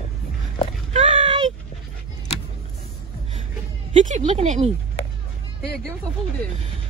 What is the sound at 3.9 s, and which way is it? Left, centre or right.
Speech, right.